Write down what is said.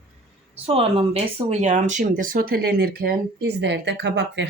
Soğanım ve sıvı yağım şimdi sotelenirken bizler de kabak ve